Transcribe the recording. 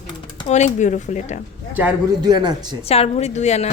অনেক বিউটিফুল এটা। 4 ভরি 2 আনা আছে। 4 ভরি 2 আনা।